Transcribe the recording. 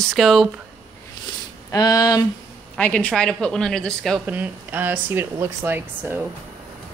Scope. I can try to put one under the scope and see what it looks like, so.